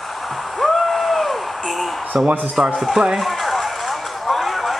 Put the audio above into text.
So once it starts to play,